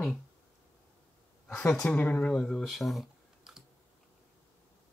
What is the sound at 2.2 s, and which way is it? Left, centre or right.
Speech, centre.